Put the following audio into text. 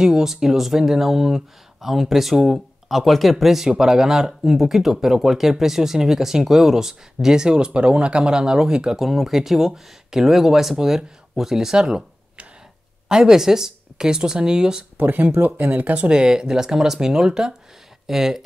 Y los venden a un precio, a cualquier precio para ganar un poquito, pero cualquier precio significa 5 euros, 10 euros para una cámara analógica con un objetivo que luego vais a poder utilizarlo. Hay veces que estos anillos, por ejemplo, en el caso de las cámaras Minolta,